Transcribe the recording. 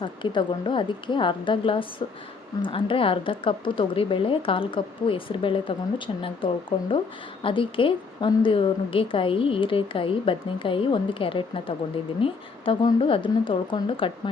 ಅಕ್ಕಿ ತಗೊಂಡು ಅದಕ್ಕೆ ಅರ್ಧ ಗ್ಲಾಸ್, ಅಂದರೆ ಅರ್ಧ ಕಪ್ಪು ತೊಗರಿಬೇಳೆ, ಕಾಲು ಕಪ್ಪು ಹೆಸ್ರುಬೇಳೆ ತಗೊಂಡು ಚೆನ್ನಾಗಿ ತೊಳ್ಕೊಂಡು ಅದಕ್ಕೆ ಒಂದು ನುಗ್ಗೆಕಾಯಿ, ಹೀರೆಕಾಯಿ, ಬದನೆಕಾಯಿ, ಒಂದು ಕ್ಯಾರೆಟ್ನ ತಗೊಂಡಿದ್ದೀನಿ. ತಗೊಂಡು ಅದನ್ನು ತೊಳ್ಕೊಂಡು ಕಟ್.